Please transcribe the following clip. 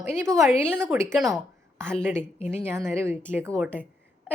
ഇനിയിപ്പോൾ വഴിയിൽ നിന്ന് കുടിക്കണോ? അല്ലടി, ഇനി ഞാൻ നേരെ വീട്ടിലേക്ക് പോട്ടെ.